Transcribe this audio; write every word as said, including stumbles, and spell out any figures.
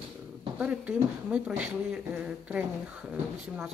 Перед тим ми пройшли е, тренінг вісімнадцятого.